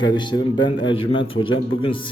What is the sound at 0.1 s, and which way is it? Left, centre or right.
Speech, centre.